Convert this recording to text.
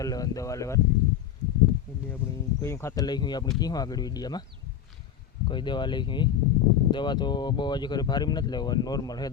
લેવાની, દવા લેવાની. એટલે આપણે કયું ખાતર લઈશું એ આપણે કીધું આગળ વિડીયામાં, કઈ દવા લઈશું એ. દવા તો બહુ આજે ઘરે ભારી નથી લેવાની, નોર્મલ હે.